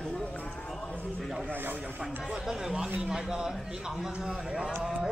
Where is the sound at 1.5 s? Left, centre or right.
Right.